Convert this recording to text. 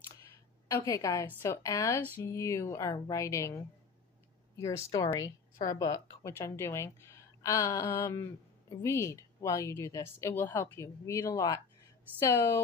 Okay, guys, so as you are writing your story for a book, which I'm doing, read while you do this. It will help you. Read a lot. So